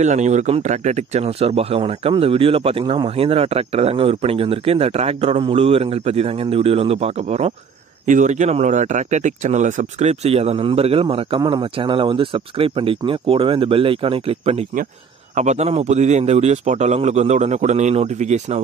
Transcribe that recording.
அனைவருக்கும் Tractor Tech channel சார்பாக வணக்கம். இந்த வீடியோவில் பார்த்தீங்கன்னா மகேந்திரா டிராக்டர் தாங்க விற்பனைக்கு வந்திருக்கு. இந்த டிராக்டரோட முழு விவரங்கள் பற்றி தாங்க இந்த வீடியோவில் வந்து பார்க்க போகிறோம். இது வரைக்கும் நம்மளோட டிராக்டர்டெக் சேனலை சப்ஸ்கிரைப் செய்யாத நண்பர்கள் மறக்காமல் நம்ம சேனலை வந்து சப்ஸ்கிரைப் பண்ணிக்கங்க. கூடவே இந்த பெல் ஐக்கானை கிளிக் பண்ணிக்கங்க. அப்போ தான் நம்ம புதிது எந்த வீடியோஸ் போட்டாலும் உங்களுக்கு வந்து உடனுக்குடனே நோட்டிஃபிகேஷனாக.